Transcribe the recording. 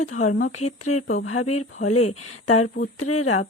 ধর্মক্ষেত্রের প্রভাবের ফলে তার পুত্রেরা।